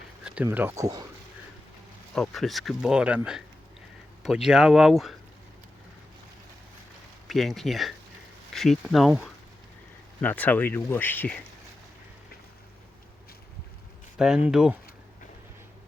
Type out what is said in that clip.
W tym roku oprysk borem podziałał. Pięknie kwitną na całej długości pędu.